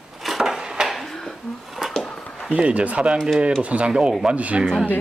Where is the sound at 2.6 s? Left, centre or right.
Right.